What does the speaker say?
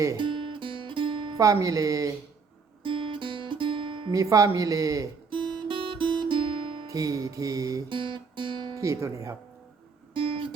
ฟามีเร มีฟามีเร ทีที ทีตัวนี้ครับ